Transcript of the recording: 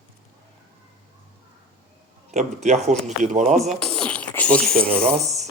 Я ходжу тоді два рази. 104 раз.